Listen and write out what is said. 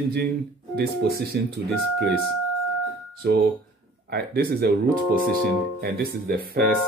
Changing this position to this place. So this is the root position and this is the first.